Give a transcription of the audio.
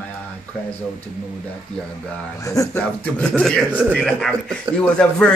My heart cries out to know that you're gone, but it have to be there still. He was a very